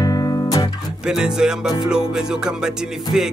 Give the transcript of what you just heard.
Penenzo yamba flow bezo kamba tini fake.